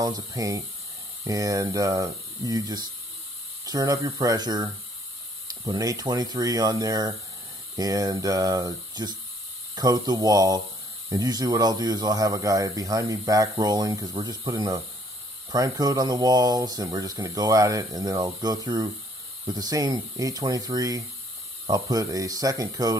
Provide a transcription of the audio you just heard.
Of paint, and you just turn up your pressure, put an 823 on there, and just coat the wall. And usually what I'll do is I'll have a guy behind me back rolling, because we're just putting a prime coat on the walls and we're just going to go at it. And then I'll go through with the same 823. I'll put a second coat.